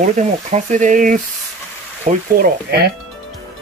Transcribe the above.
これでもう完成です。ホイコーローね。